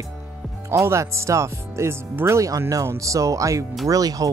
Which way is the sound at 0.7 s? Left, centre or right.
Right.